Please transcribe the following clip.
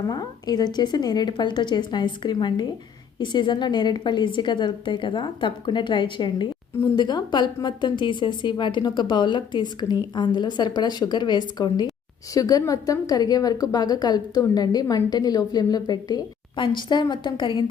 ఇది వచ్చేసి నేరేడు పళ్ళతో చేసిన ఐస్ క్రీమ్ అండి. ఈ సీజన్లో నేరేడు పళ్ళు ఈజీగా దొరుకుతాయి కదా, తప్పకుండా ట్రై చేయండి. ముందుగా పల్ప్ మొత్తం తీసేసి వాటిని ఒక బౌల్లోకి తీసుకుని అందులో సరిపడా షుగర్ వేసుకోండి. షుగర్ మొత్తం కరిగే వరకు బాగా కలుపుతూ ఉండండి. మంటని లో ఫ్లేమ్లో పెట్టి పంచదార మొత్తం కరిగిన.